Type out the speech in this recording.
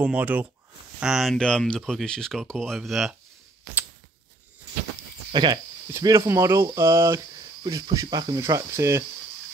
Model, and the pug has just got caught over there. Okay, it's a beautiful model. We'll just push it back on the tracks here.